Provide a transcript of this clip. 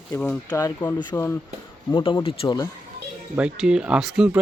এবং tyre condition মোটামুটি চলে। বাইকটির আস্কিং।